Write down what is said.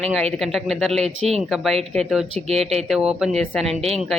Morning 5 గంటలకు నిద్ర లేచి ఇంకా బయటకైతే వచ్చి గేట్ అయితే ఓపెన్ చేశానండి. ఇంకా.